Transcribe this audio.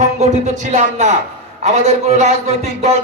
সংগঠিত ছিলাম না, আমাদের কোনো রাজনৈতিক দল।